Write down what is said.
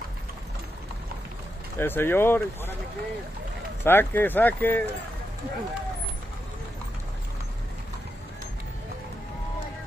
El señor. Saque, saque.